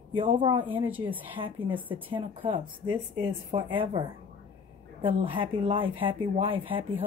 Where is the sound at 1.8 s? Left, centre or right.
Centre.